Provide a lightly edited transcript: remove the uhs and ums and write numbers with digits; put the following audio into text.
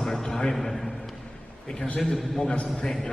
Summertime. Det är kanske inte många som tänker.